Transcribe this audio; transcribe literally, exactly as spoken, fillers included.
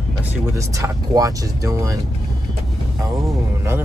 Let's see what this Taquach is doing. Oh, another.